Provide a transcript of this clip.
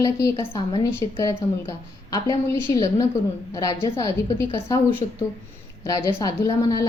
की एका सामान्य शेतकऱ्याचा मुलगा आपल्या मुलीशी लग्न करून राज्याचा अधिपती कसा होऊ शकतो? राजा साधूला म्हणाला.